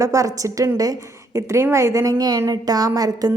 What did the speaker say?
പറിച്ചിട്ടുണ്ട്. ഇത്രയും വഴുതനങ്ങയാണ് കേട്ടോ ആ മരത്തിൽ.